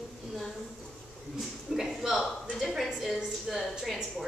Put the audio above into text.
No. Okay, well, the difference is the transport.